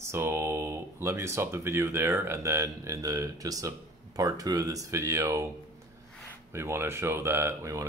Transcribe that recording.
So let me stop the video there, and then in the just a part two of this video, we want to show that we want